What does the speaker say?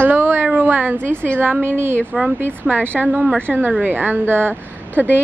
Hello everyone, this is Amelie from Bitzman Shandong Machinery, and today